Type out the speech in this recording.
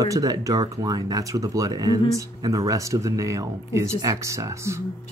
Up to that dark line, that's where the blood ends, and the rest of the nail is excess.